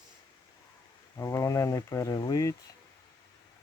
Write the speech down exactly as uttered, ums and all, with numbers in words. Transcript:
Головне — не перелить.